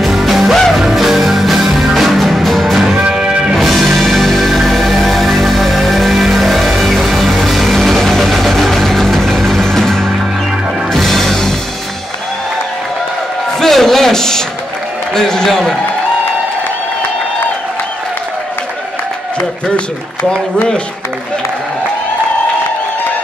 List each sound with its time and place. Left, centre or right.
0.0 s music: centre
3.1 s music: right
3.5 s music: centre
13.6 s a sound: centre